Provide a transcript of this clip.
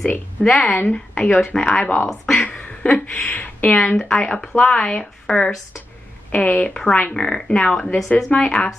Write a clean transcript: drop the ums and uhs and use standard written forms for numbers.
Then I go to my eyeballs and I apply first a primer. Now this is my